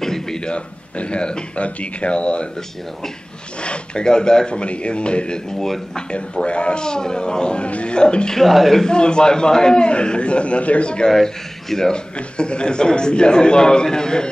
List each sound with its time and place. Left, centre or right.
0.0 s a sound: centre
0.5 s a man's voice: left
3.6 s a man's voice: left
4.6 s a man's voice: left
7.6 s a man's voice: left
8.5 s a man's voice: centre
8.8 s a man's voice: left
9.8 s a man's voice: left
11.2 s speech: centre
11.9 s a man's voice: left